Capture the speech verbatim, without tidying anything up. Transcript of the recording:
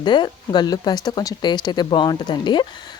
గల్లుప్పు వేస్తే కొంచెం టేస్ట్ అయితే బాగుంటుందండి.